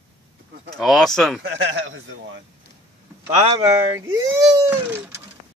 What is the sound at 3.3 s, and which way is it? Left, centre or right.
Speech, right.